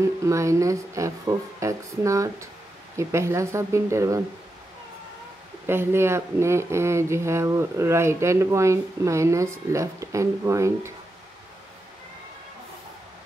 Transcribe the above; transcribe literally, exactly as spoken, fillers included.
Minus f of x naught, ये पहला सब इंटरवल। पहले आपने जो है वो right end point minus left end point।